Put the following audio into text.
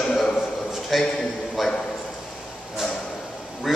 Of taking like real.